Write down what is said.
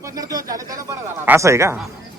15 दिवस झाले त्याला, बरं झाला. असं आहे का?